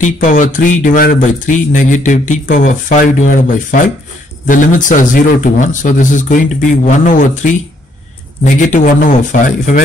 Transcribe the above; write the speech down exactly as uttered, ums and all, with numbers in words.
T power three divided by three, negative t power five divided by five. The limits are zero to one. So this is going to be one over three, negative one over five. If I